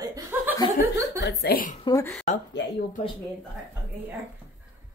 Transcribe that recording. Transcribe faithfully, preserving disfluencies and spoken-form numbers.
Let's see. Oh, yeah, you will push me in. All right, okay, here.